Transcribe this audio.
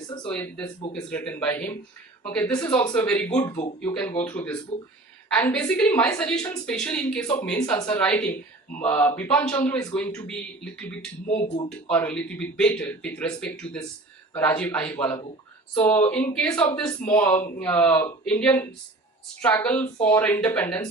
So this book is written by him. Okay, this is also a very good book. You can go through this book. And basically my suggestion, especially in case of mains answer writing, Bipan Chandra is going to be a little bit more good or a little bit better with respect to this Rajiv Ahirwala book. So in case of this more Indian struggle for independence,